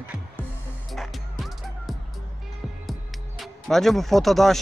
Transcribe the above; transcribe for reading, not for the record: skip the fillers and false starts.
Bence bu pota daha